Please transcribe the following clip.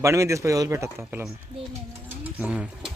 బండి మీద తీసుకుపోయి వదిలిపెట్టత్తా పిల్లల్ని.